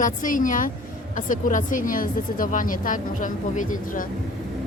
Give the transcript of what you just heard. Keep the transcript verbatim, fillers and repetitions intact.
Asekuracyjnie, asekuracyjnie zdecydowanie tak, możemy powiedzieć, że